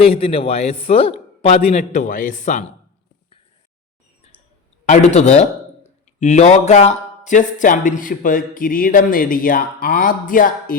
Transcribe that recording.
അദ്ദേഹത്തിന്റെ വയസ്സ് 18 വയസ്സാണ്. അടുത്തത്, ലോക ചെസ് ചാമ്പ്യൻഷിപ്പ് കിരീടം നേടിയ ആദ്യ